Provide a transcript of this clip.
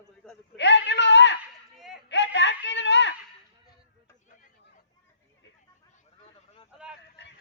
ಏ ನಿಲ್ಲು, ಏ ಟ್ಯಾಕ್.